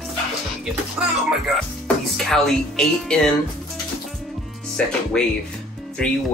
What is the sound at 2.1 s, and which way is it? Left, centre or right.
Speech, centre.